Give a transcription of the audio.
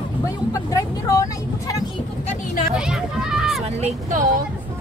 Iba yung pag-drive ni Rona, ikot siya ng ikot kanina. Swan Lake to.